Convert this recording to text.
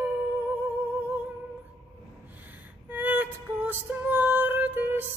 Et post mortis.